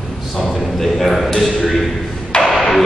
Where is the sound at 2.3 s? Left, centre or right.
Left.